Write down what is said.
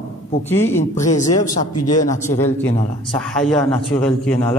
pou ki inn prezerv sa pider natirel ki ena la, sa haya natirel ki ena la.